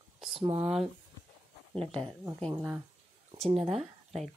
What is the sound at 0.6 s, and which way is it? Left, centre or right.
Speech, centre.